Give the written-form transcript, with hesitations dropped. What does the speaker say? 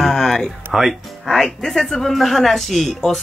はい。はい。はい。で、節分の話を。